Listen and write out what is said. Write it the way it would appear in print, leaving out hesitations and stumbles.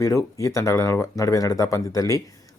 ಬೀಡು ಈ ತಂಡಗಳ ನಡುವೆ ನಡೆದ ಪಂದ್ಯದಲ್ಲಿ.